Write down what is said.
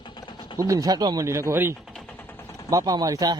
ઉગીને છાંટવા માંડી, નકર વળી બાપા મારી થાય.